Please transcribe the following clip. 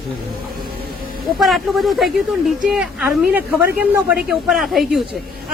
ઉપર આટલું બધું થઈ ગયું હતું, નીચે આર્મીને ખબર કેમ ન પડી કે ઉપર આ થઈ ગયું છે?